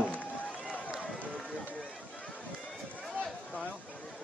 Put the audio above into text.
Kyle?